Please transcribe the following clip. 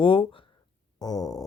어,